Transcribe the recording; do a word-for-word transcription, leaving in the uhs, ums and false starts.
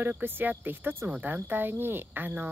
力し合って一つの団体にあの。